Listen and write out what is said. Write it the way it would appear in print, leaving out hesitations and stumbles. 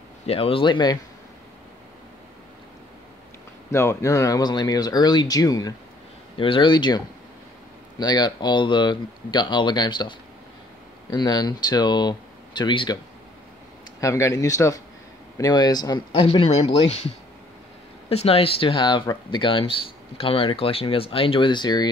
Yeah, it was late May. No, it wasn't late May. It was early June. It was early June. I got all the Gaim stuff. And then till 2 weeks ago. Haven't got any new stuff. But anyways, I've been rambling. It's nice to have the Gaim's Kamen Rider collection because I enjoy the series.